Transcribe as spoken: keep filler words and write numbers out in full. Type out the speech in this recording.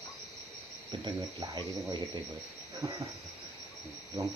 เป็นตะเงิดหลายที่จังว่าเฮ็ดได้เบิด หลวง